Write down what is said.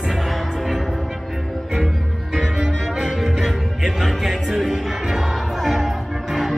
En dan kijkt ze hier.